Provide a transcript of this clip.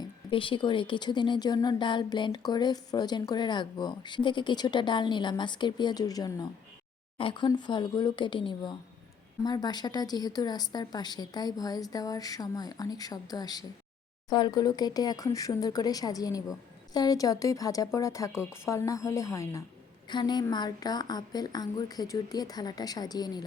বেশি করে কিছুদিনের জন্য ডাল ব্লেন্ড করে ফ্রোজেন করে রাখবো। সেখান থেকে কিছুটা ডাল নিলাম আজকের পেঁয়াজুর জন্য। এখন ফলগুলো কেটে নিব। আমার বাসাটা যেহেতু রাস্তার পাশে, তাই ভয়েস দেওয়ার সময় অনেক শব্দ আসে। ফলগুলো কেটে এখন সুন্দর করে সাজিয়ে নিব। তারে যতই ভাজা পোড়া থাকুক, ফল না হলে হয় না। এখানে মালটা, আপেল, আঙ্গুর, খেজুর দিয়ে থালাটা সাজিয়ে নিলাম।